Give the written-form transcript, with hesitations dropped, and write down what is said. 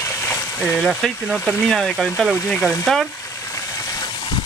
El aceite no termina de calentar lo que tiene que calentar.